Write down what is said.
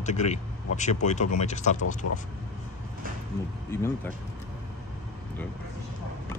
Игры вообще по итогам этих стартовых туров. Ну, именно так. Да.